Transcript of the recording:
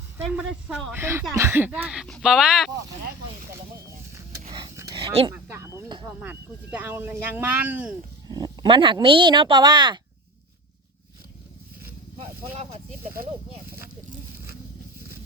เต็งบ่ได้สอเต็งใจได้ ปะว่า พ่อมาได้พ่อแต่ละมื้อนะ มันมากะบ่มีพ่อมัดกูสิไปเอาหยังมัน มันหักมีเนาะปะว่า เพราะเราหอดซิปแล้วก็ลูกเนี่ยเขามาขึ้น